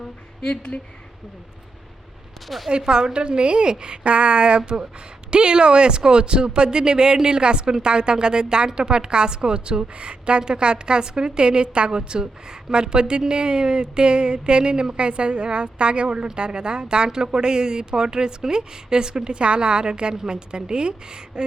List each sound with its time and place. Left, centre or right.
0.4 s speech: left
2.6 s a woman's voice: right